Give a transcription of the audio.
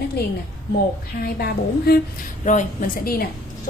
Liền nè, 1 2 3 4 ha. Rồi mình sẽ đi nè.